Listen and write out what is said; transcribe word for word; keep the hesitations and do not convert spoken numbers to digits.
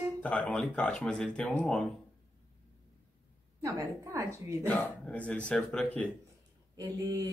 Tá, é um alicate, mas ele tem um nome. Não, é alicate, vida. Tá, mas ele serve pra quê? Ele...